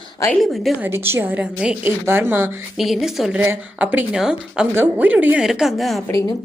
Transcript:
அயலி வந்து அதிர்ச்சி ஆகிறாங்க. ஏய் வர்மா, நீ என்ன சொல்ற? அப்படின்னா அவங்க உயிருடையா இருக்காங்க அப்படின்னு.